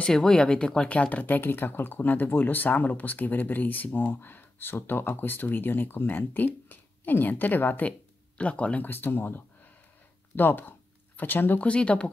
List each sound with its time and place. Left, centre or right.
0.1 s speech: centre; by 7.9 s left
8.4 s speech: left
11.6 s speech: centre